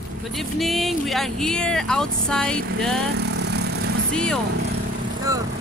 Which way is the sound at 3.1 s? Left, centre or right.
Right.